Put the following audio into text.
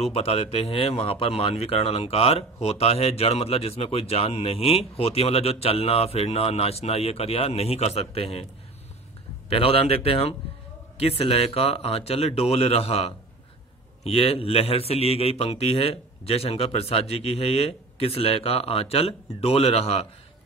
रूप बता देते हैं, वहां पर मानवीकरण अलंकार होता है। जड़ मतलब जिसमें कोई जान नहीं होती, मतलब जो चलना फिरना नाचना ये क्रिया नहीं कर सकते हैं। पहला उदाहरण देखते हैं हम, किस लय का आंचल डोल रहा। ये लहर से ली गई पंक्ति है, जयशंकर प्रसाद जी की है ये। किस लय का आंचल डोल रहा।